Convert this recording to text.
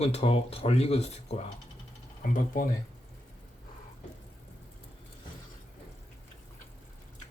이건 덜 익었을 거야. 안 봐도 뻔해.